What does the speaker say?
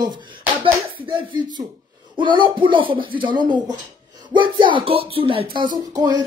I bet yesterday video. Una not pull up for my video, I don't know why. Wetin I go to like that, so come.